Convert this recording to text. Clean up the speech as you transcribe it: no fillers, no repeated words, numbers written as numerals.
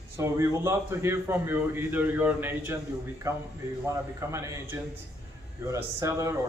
So we would love to hear from you. Either you're an agent, you want to become an agent, you're a seller or